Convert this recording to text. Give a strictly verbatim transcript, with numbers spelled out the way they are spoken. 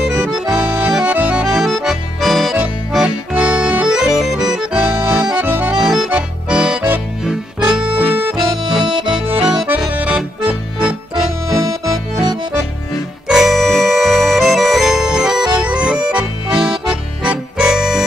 (no speech)